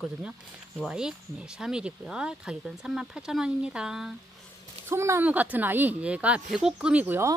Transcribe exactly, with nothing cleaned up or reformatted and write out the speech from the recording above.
거든요. 이 아이 네, 샤밀이고요. 가격은 삼만 팔천 원입니다. 소나무 같은 아이, 얘가 백옥금이고요.